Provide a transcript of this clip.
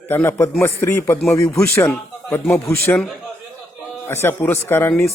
त्यांना पद्मश्री, पद्मविभूषण, पद्मभूषण अशा पुरस्कारांनी.